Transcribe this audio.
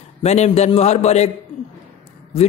मैंने देनमोहर पर एक।